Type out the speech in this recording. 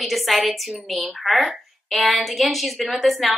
We decided to name her. And again, she's been with us now